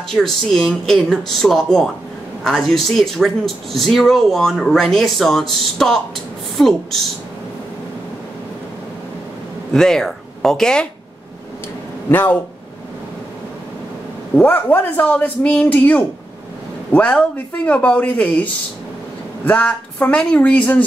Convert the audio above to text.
You're seeing in slot 1. As you see, it's written 01 Renaissance stopped flutes there, okay? Now, what does all this mean to you? Well, the thing about it is that for many reasons